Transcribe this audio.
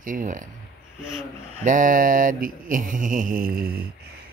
Daddy.